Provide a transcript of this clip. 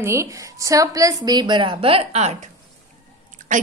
અને 6 પ્લસ 2 બરાબર 8.